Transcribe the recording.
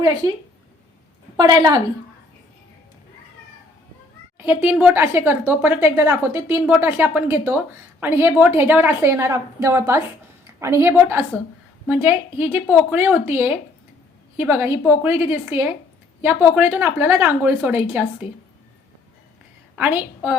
अशी पडायला हवी. हे तीन बोट असे करतो, परत एकदा दाखवते. तीन बोट असे आपण घेतो आणि हे बोट ह्याच्यावर असं येणार जवळपास आणि हे बोट असं, म्हणजे ही जी पोकळी होतीये, ही बघा, ही पोकळी जी दिसतीये, या पोकळीतून आपल्याला रांगोळी सोडायची असते. आणि